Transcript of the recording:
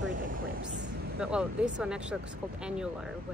Eclipse. But well, this one actually is called annular.